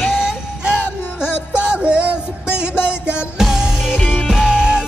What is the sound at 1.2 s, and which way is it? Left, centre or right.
Music, centre.